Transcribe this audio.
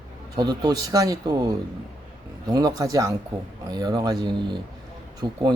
저도 또 시간이 또 넉넉하지 않고 여러 가지 조건.